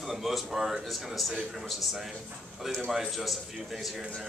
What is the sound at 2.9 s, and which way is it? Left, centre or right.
A man's voice, centre.